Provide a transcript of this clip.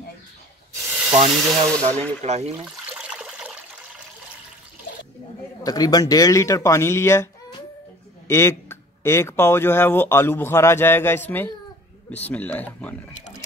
पानी जो है वो डालेंगे कढ़ाई में। तकरीबन 1.5 लीटर पानी लिया है। एक पाव जो है वो आलू बुखारा जाएगा इसमें। बिस्मिल्लाहिर्रहमानिर्रहीम।